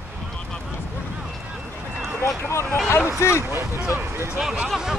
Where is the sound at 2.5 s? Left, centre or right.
Left.